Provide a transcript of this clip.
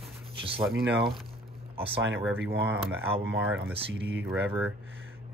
Just let me know. I'll sign it wherever you want, on the album art, on the CD, wherever.